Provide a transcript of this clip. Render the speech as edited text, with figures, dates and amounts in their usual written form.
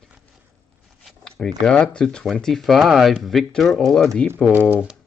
We got to 25, Victor Oladipo.